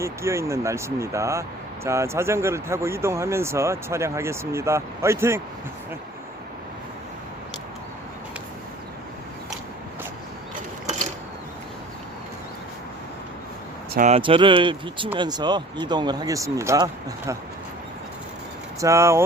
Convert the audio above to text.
끼어 있는 날씨입니다. 자, 자전거를 타고 이동하면서 촬영하겠습니다. 화이팅! 자, 저를 비추면서 이동을 하겠습니다. 자,